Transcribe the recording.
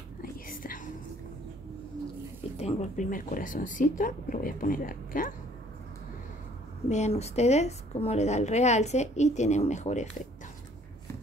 Ahí está. Aquí tengo el primer corazoncito, lo voy a poner acá. Vean ustedes cómo le da el realce y tiene un mejor efecto.